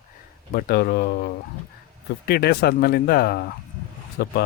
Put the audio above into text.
But ಅವರು 50 days ಆದಮೇಲಿಂದ ಸ್ವಲ್ಪ.